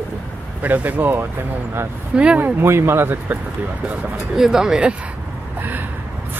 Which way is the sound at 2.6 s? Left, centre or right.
Right.